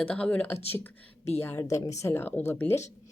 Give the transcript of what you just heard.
Daha böyle açık bir yerde mesela olabilir.